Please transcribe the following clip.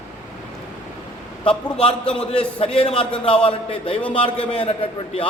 తప్పుడు మార్గం వదిలేసి సరైన మార్గం రావాలంటే దైవ మార్గమే అనేటటువంటి.